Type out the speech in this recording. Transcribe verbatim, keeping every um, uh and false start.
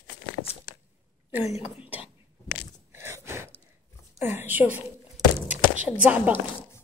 يعني كنت آه شوفوا شد زعبط.